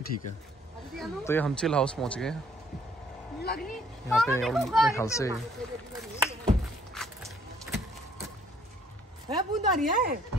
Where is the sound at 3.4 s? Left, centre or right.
Left.